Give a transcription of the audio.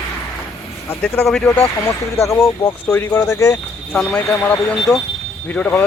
আর দেখতে থাকো ভিডিওটা, সমস্ত কিছু দেখাবো, বক্স তৈরি করা থেকে সানমাইকা মারা পর্যন্ত। ভিডিওটা ভালো।